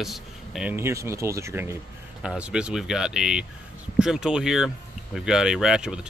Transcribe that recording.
And here's some of the tools that you're going to need. So basically we've got a trim tool here, we've got a ratchet with a